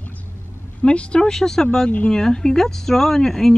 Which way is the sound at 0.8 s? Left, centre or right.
Left.